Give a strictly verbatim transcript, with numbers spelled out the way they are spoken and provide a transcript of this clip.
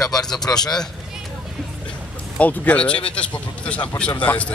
Bardzo proszę. All together. Ale ciebie też, po- też nam potrzebna jesteś.